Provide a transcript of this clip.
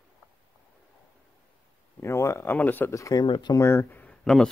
You know what? I'm going to set this camera up somewhere, and I'm going to